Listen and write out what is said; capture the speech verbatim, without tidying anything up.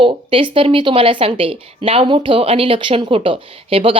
तेच तर मी तुम्हाला सांगते, नाव मोठं आणि लक्षण खोटं. हे बघा.